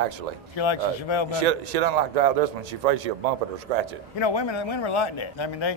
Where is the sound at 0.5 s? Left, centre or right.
Left.